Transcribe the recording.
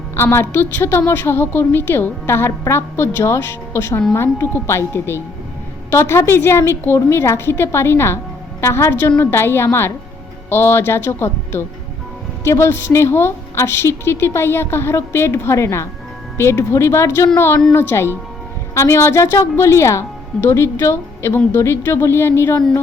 আমার তুচ্ছতম সহকর্মীকেও তাহার প্রাপ্য যশ ও সম্মানটুকু পাইতে দেই। তথাপি যে আমি কর্মী রাখিতে পারি না, তাহার জন্য দায়ী আমার অযাচকত্ব। কেবল স্নেহ আর স্বীকৃতি পাইয়া কাহারও পেট ভরে না, পেট ভরিবার জন্য অন্ন চাই। আমি অযাচক বলিয়া দরিদ্র এবং দরিদ্র বলিয়া নিরন্ন।